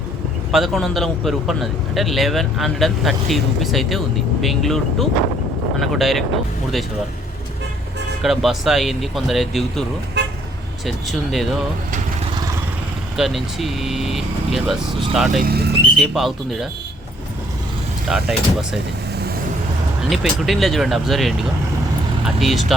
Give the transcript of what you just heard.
1130 రూపాయలు ఉన్నది. అంటే 1130 రూపీస్ అయితే ఉంది బెంగళూరు టు మనకు డైరెక్ట్ మురుడేశ్వర్ వరకు. ఇక్కడ బస్సు అయ్యింది, కొందరు అయితే దిగుతుర్రు. చర్చ్ ఉంది ఏదో. ఇక్కడ నుంచి ఇక బస్సు స్టార్ట్ అవుతుంది, కొద్దిసేపు ఆగుతుంది ఇక్కడ. స్టార్ట్ అయింది బస్సు అయితే. అన్ని పెంకుటిన్లే చూడండి, అబ్జర్వ్ చేయండి. ఇగో. ఆ టీ.